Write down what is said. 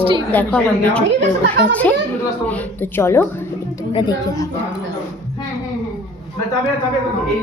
দেখো আমার মেয়ে চুপ করে বসে আছে। তো চলো তোমরা দেখতে থাকো।